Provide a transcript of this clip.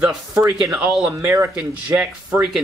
The freaking All-American Jack freaking